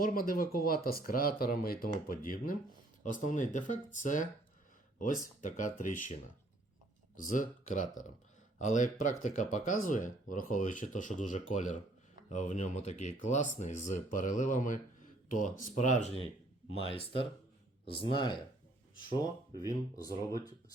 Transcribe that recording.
Форма дивакувата з кратерами і тому подібним. Основний дефект — це ось така тріщина з кратером. Але, як практика показує, враховуючи те, що дуже колір в ньому такий класний з переливами, то справжній майстер знає, що він зробить.